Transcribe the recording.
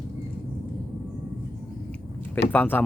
เป็นฟาร์ม